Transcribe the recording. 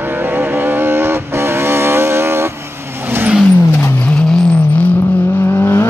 (no speech)